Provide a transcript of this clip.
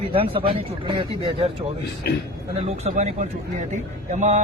વિધાનસભાની ચૂંટણી હતી 2024 અને લોકસભાની પણ ચૂંટણી હતી, એમાં.